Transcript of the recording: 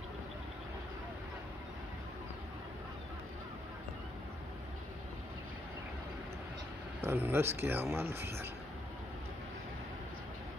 الناس كيعمل الفجر.